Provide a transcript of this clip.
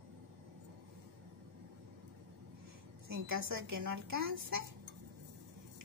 En caso de que no alcance,